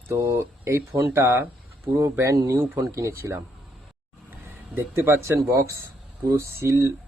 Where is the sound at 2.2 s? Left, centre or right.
Right.